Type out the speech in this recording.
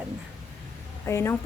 Ayun ang